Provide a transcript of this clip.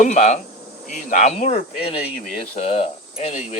금방 이 나무를 빼내기 위해서.